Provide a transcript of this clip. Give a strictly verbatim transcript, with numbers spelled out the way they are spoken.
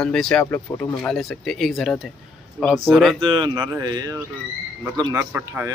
भाई से आप लोग फोटो मंगा ले सकते हैं। एक ज़रत है और पूरे नर है और मतलब नर पट्टा है।